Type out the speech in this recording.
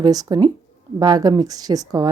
వేసుకొని బాగా మిక్స్ చేసుకోవాలి.